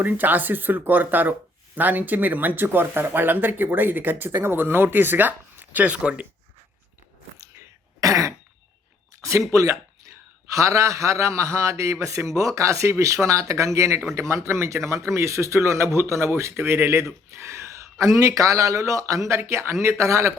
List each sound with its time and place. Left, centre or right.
0.0 s speech: right
8.0 s throat clearing: right
9.5 s a man's voice: right
19.4 s speech: right